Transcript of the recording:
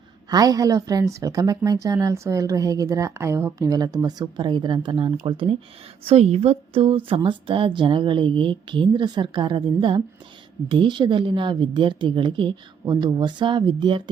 Hi, hello friends, welcome back my channel. So ಎಲ್ಲರೂ ಹೇಗಿದ್ದೀರಾ? I hope ನೀವೆಲ್ಲ ತುಂಬ ಸೂಪರ್ ಆಗಿದ್ದೀರಾ ಅಂತ ನಾನು ಅಂದ್ಕೊಳ್ತೀನಿ. ಸೊ ಇವತ್ತು ಸಮಸ್ತ ಜನಗಳಿಗೆ ಕೇಂದ್ರ ಸರ್ಕಾರದಿಂದ ದೇಶದಲ್ಲಿನ ವಿದ್ಯಾರ್ಥಿಗಳಿಗೆ ಒಂದು ಹೊಸ ವಿದ್ಯಾರ್ಥಿ.